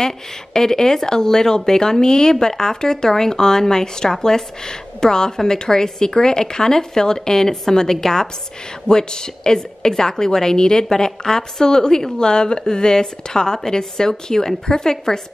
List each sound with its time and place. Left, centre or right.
0.0 s a woman's voice: centre